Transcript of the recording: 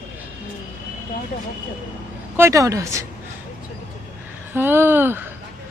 কই টমেটো আছে? ও।